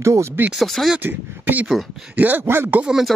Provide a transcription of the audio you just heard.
Those big society people, yeah, while governments are